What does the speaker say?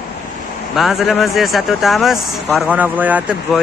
Manzilimizni eslatib o'tamiz. Farg'ona viloyati.